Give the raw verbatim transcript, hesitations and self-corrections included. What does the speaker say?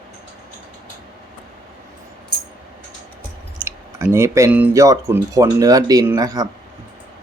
อันนี้เป็นยอดขุนพลเนื้อดินนะครับ